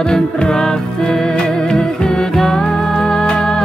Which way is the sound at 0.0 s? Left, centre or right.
Centre.